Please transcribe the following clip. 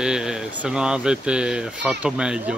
Se non avete fatto meglio.